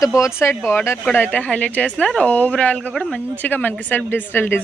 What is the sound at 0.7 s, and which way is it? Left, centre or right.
A woman's voice, left.